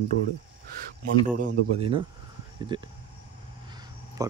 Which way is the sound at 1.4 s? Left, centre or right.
Centre.